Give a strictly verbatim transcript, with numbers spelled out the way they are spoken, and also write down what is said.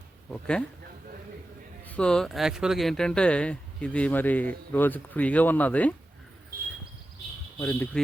Okay, so యాక్చువల్గా ఏంటంటే ఇది మరి రోజుకు ఫ్రీగా ఉన్నది. మరి ఎందుకు ఫ్రీ?